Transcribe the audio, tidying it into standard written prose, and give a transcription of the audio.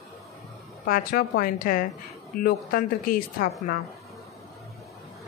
पांचवा पॉइंट है लोकतंत्र की स्थापना।